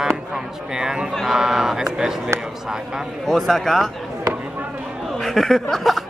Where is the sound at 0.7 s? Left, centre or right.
Centre.